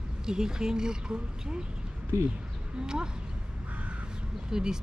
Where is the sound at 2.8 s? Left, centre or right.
Centre.